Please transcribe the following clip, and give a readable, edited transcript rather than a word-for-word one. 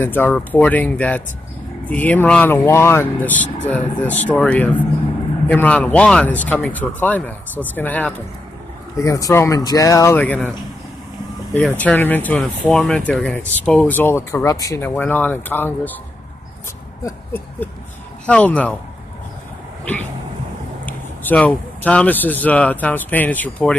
Are reporting that the Imran Awan, the story of Imran Awan is coming to a climax. What's going to happen? They're going to throw him in jail. They're going to turn him into an informant. They're going to expose all the corruption that went on in Congress. Hell no. So Thomas Paine is reporting.